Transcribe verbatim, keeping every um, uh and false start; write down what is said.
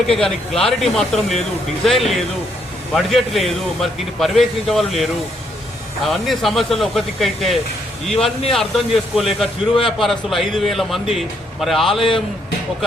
కానీ క్లారిటీ మాత్రం లేదు, డిజైన్ లేదు, బడ్జెట్ లేదు, మరి దీన్ని పర్యవేక్షించే వాళ్ళు లేరు. అవన్నీ సమస్యలు ఒక దిక్కైతే, ఇవన్నీ అర్థం చేసుకోలేక చిరు వ్యాపారస్తులు ఐదు వేల మంది మరి ఆలయం ఒక.